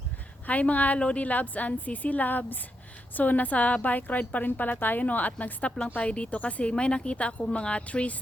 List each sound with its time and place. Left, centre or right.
0.4 s a woman's voice: left